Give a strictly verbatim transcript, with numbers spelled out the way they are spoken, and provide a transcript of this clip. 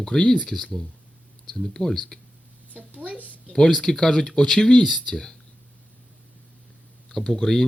Українське слово. Це не польське. Це польське? Польські кажуть "oczywiście". А по-українськи.